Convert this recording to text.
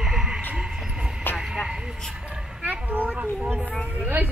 Satu, tiga.